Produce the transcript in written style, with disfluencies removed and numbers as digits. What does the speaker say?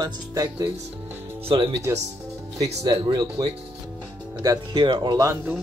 Tactics. So let me just fix that real quick. I got here Orlandeau.